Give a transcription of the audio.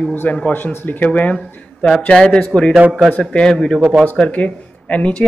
Use and cautions लिखे हुए हैं, तो आप चाहे तो इसको रीड आउट कर सकते हैं वीडियो को पॉज करके। एंड नीचे।